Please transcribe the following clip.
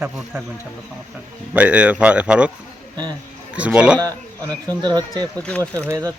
Support থাকবে ইনশাল্লাহ, সমস্যা নেই। ভাই ফারুক, হ্যাঁ, কিছু বলো। ইনশাল্লাহ অনেক সুন্দর হচ্ছে, প্রতি বছর হয়ে যাচ্ছে।